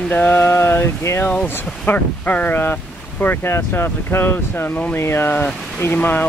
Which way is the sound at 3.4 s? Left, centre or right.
Left.